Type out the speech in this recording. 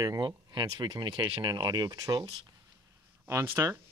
Steering wheel, hands-free communication and audio controls. OnStar.